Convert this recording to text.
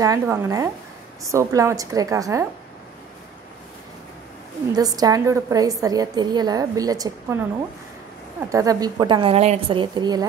Stand வாங்கினேன் சோப்புலாம் வச்சுக்கிறதுக்காக. இந்த ஸ்டாண்டோட price சரியாக தெரியலை, பில்லை செக் பண்ணணும். அத்தா தான் பில் போட்டாங்க, அதனால் எனக்கு சரியாக தெரியலை.